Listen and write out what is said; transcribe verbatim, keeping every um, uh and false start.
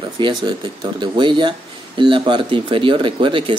Su detector de huella. En la parte inferior, recuerde que